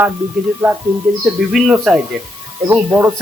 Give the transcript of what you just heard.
2 KG plus, 3 কেজিতে বিভিন্ন সাইজের এবং বড়।